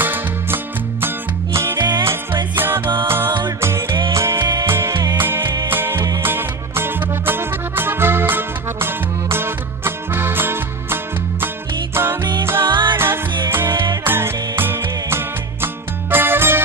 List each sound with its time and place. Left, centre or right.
0.0 s music: right
1.8 s music: right
2.5 s music: right
12.6 s music: right
12.9 s music: right